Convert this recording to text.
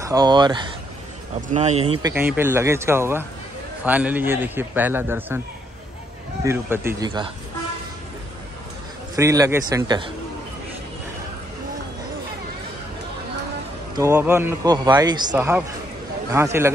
और अपना यहीं पे कहीं पे लगेज का होगा। फाइनली ये देखिए पहला दर्शन तिरुपति जी का, free luggage centre. तो अब उनको भाई साहब यहाँ से।